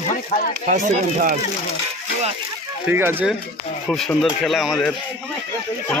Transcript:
First, second, third. ঠিক আছে, খুব সুন্দর খেলা আমাদের।